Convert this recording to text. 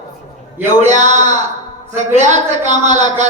एवढ्या सगळ्याच कामाला.